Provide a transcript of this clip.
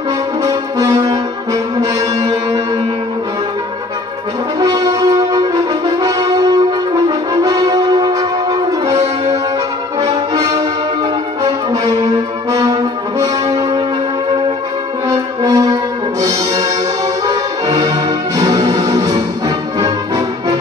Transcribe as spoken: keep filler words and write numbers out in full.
(no speech)